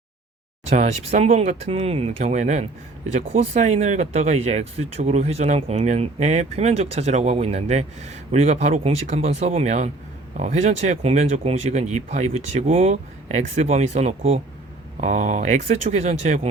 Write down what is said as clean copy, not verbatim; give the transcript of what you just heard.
자, 13번 같은 경우에는 이제 코사인을 갖다가 이제 X축으로 회전한 곡면의 표면적 찾으라고 하고 있는데, 우리가 바로 공식 한번 써보면 회전체의 곡면적 공식은 2파이 붙이고 X 범위 써놓고 X축 회전체의